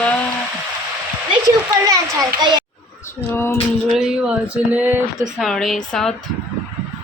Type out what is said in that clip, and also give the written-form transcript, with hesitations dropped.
मी Superman सारखा. मंडळी, वाजले तर 7:30.